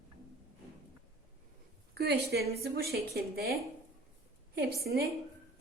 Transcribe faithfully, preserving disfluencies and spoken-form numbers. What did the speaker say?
Güveçlerimizi bu şekilde hepsini.